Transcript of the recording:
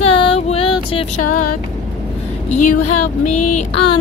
The world, Shark. You helped me on.